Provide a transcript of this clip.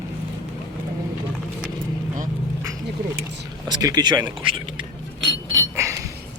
Не крутится. А скільки чайник коштує?